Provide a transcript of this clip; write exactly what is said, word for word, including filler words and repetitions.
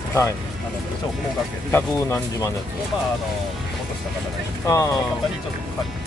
はい。あの超高額やつ。百何十万のやつ。をまああの落とした方がいるんですけど、その方にちょっと借り